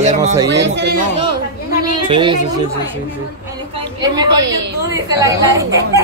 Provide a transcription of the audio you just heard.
Podemos seguir. Sí. Es mejor YouTube, dice la Gladys.